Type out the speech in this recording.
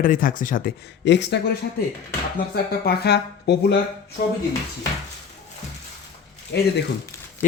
Battery থাকছে সাথে extra করে, সাথে আপনার চারটা পাখা, পপুলার সবই দিয়ে দিচ্ছি। এই যে দেখুন।